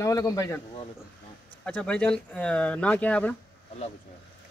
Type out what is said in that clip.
अस्सलाम वालेकुम भाईजान। वालेकुम। अच्छा भाईजान, ना क्या है अपना? अल्लाह बख्श।